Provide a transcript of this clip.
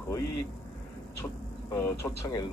거의 초청에.